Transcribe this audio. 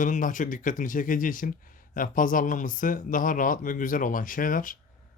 Daha çok dikkatini çekeceği için pazarlaması daha rahat ve güzel olan şeyler.